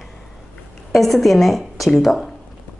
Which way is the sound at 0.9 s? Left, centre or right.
Centre.